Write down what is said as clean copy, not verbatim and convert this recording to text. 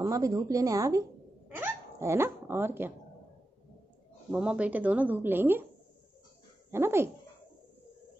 मम्मा भी धूप लेने आ गई है ना, और क्या, मम्मा बेटे दोनों धूप लेंगे, है ना भाई।